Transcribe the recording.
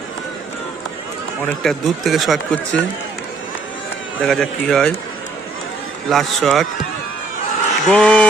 অনেকটা দূর থেকে শট করছে, দেখা যাক কি হয়। Last shot, goal.